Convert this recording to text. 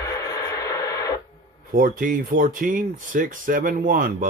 14 14 671.